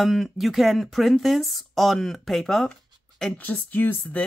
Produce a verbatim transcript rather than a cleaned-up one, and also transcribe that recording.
Um, you can print this on paper and just use this.